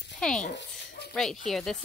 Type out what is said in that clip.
Paint right here. This